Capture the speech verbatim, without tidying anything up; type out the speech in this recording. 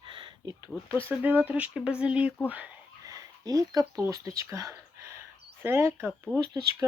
І тут посадила трошки базиліку. І капусточка. Це капусточка.